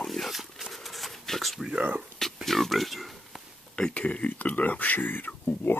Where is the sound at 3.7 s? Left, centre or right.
Left.